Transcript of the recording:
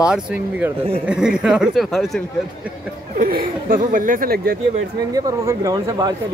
बाहर स्विंग भी कर देते हैं, ग्राउंड से बाहर चले जाते हैं। बस वो बल्ले से लग जाती है बैट्समैन के, पर वो फिर ग्राउंड से बाहर चली।